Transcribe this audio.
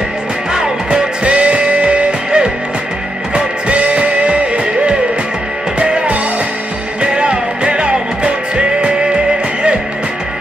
Oh, go take, go take, get off, get off, get off, go take.